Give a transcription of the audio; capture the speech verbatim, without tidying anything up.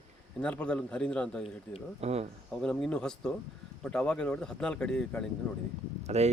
N R ಪುರದಲ್ಲಿ ಒಂದು ಹರೀಂದ್ರ ಅಂತ ಹೇಳ್ತಿದ್ರು. ಹ್ಞೂ. ಅವಾಗ ನಮ್ಗೆ ಇನ್ನೂ ಹೊಸ್ತು. ಬಟ್ ಅವಾಗ ನೋಡಿದ್ರೆ ಹದಿನಾಲ್ಕು ಅಡಿ ಕಾಳಿಂಗ ನೋಡಿದ್ವಿ. ಅದೇ.